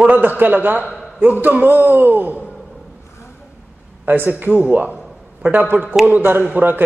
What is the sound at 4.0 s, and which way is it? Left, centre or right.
Speech, right.